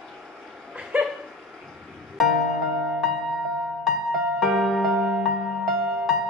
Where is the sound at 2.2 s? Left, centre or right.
Centre.